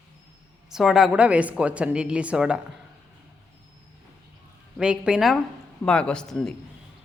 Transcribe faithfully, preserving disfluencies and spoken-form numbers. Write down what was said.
Soda కూడా వేసుకోవచ్చండి, idli soda వేయకపోయినా బాగా వస్తుంది.